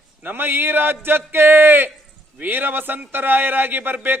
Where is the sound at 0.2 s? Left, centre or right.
Right.